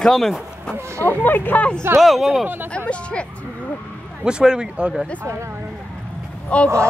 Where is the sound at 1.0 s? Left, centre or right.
Left.